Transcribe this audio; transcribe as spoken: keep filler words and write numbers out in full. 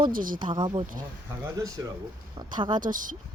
아버지지, 닭아버지. 어, 닭 아저씨라고? 어, 닭 아저씨.